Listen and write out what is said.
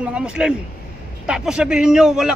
Mga Muslim. Tapos sabihin nyo, wala.